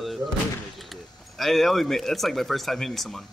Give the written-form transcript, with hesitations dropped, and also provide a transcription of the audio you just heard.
That's like my first time hitting someone.